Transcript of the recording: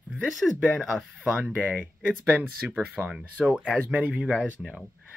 This has been a fun day. It's been super fun. So as many of you guys know,